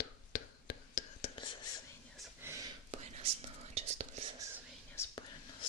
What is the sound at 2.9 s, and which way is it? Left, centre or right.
Whispering, right.